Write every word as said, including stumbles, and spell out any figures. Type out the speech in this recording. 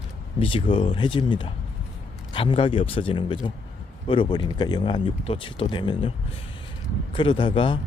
미지근해집니다. 감각이 없어지는 거죠. 얼어버리니까 영하 한 육 도, 칠 도 되면요. 그러다가.